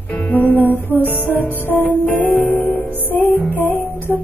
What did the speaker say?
Love was such an easy game to